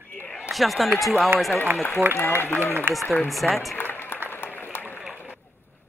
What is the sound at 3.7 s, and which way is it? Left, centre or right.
Applause, left.